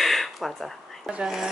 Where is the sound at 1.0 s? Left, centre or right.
Centre.